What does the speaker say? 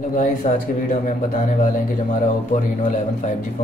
Hello guys, आज के video में हम बताने वाले हैं कि जो हमारा Oppo Reno 11 5G।